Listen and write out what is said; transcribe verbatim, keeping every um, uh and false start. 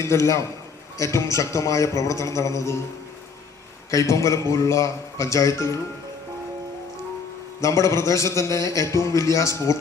ഇതെല്ലാം ഏറ്റവും ശക്തമായ പ്രവർത്തനം നടന്നത് കയ്പമംഗലം പോലുള്ള പഞ്ചായത്തുകൾ, നമ്മുടെ പ്രദേശത്തിന്റെ ഏറ്റവും വലിയ സ്പോർട്സ്.